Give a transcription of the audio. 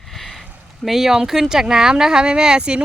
ไม่ยอมขึ้นจากน้ำนะคะแม่แม่สี